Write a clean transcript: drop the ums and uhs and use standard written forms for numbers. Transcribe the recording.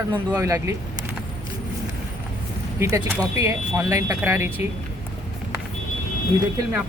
नोंदवावी लागली. ही त्याची कॉपी आहे ऑनलाईन तक्रारीची. ही देखील मी.